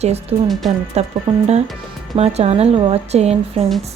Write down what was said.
చేస్తూ ఉంటాను. తప్పకుండా మా ఛానల్ వాచ్ చేయండి ఫ్రెండ్స్.